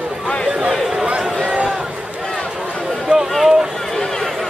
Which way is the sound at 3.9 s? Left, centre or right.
Centre.